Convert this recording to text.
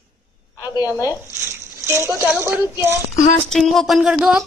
आ गया मैं। स्ट्रीम को चालू करूँ क्या? हाँ, स्ट्रीम को ओपन कर दो आप।